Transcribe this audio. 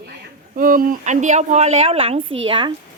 อันเดียวพอแล้วหลังเสีย